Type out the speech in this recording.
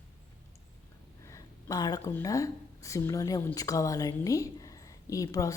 మాడకుండా సిమ్లోనే ఉంచుకోవాలండి. ఈ ప్రాసెస్.